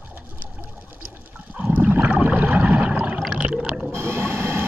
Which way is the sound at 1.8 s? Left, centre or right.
Right.